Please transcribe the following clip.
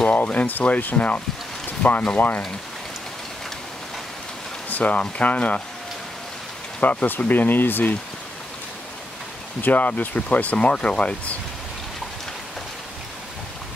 All the insulation out to find the wiring. So I'm kind of thought this would be an easy job, just replace the marker lights.